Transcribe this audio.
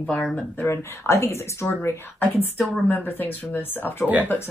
Environment they're in. I think it's extraordinary. I can still remember things from this after all the books.